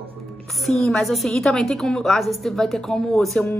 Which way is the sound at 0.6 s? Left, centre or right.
Centre.